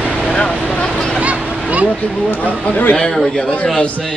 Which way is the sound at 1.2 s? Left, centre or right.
Right.